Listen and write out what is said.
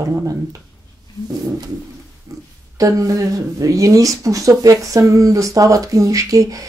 Parlamentu. Ten jiný způsob, jak sem dostávat knížky,